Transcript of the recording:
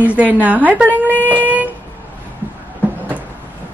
He's there now. Hi, Balingling!